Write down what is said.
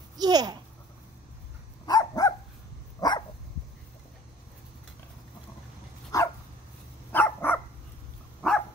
Yeah.